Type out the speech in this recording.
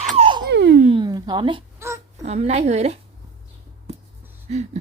หอมเลย หอมได้เหยเลย